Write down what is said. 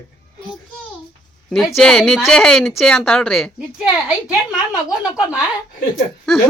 ನಿಚ್ಚೆ ನಿಚ್ಚೆ high ನಿಚ್ಚೆ ಅಂತ ಹೇಳ್ರಿ. ನಿಚ್ಚೆ ಐತೇನ್ ಮಾ ಮಗು ನಕ್ಕೊಮ್ಮ.